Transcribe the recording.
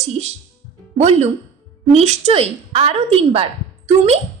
বললুম, নিশ্চয়ই, আরও তিনবার। তুমি?